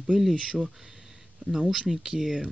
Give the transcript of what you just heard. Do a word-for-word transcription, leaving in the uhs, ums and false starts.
Были еще наушники.